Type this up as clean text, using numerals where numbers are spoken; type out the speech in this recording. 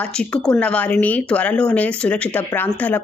చిక్కుకున్న వారిని త్వరలోనే సురక్షిత ప్రాంతాలకు.